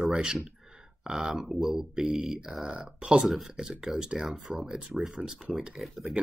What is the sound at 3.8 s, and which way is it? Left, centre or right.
Speech, centre.